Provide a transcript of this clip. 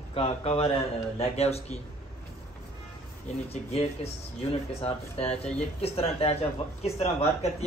का कवर है, लेग है उसकी। ये नीचे गियर के यूनिट के साथ अटैच है। ये किस तरह अटैच है, किस तरह वर्क करती है।